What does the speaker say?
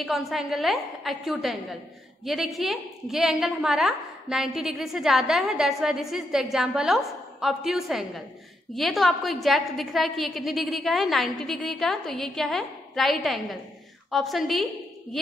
कौन सा एंगल है? Acute angle. ये देखिए, ये एंगल हमारा 90 डिग्री से ज़्यादा है, that's why this is the example of obtuse angle. ये तो आपको एग्जैक्ट दिख रहा है कि ये कितनी डिग्री का है, 90 डिग्री का, तो ये क्या है? Right angle. Option D. ये।